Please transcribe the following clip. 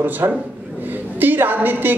छन्, ती राजनीतिक।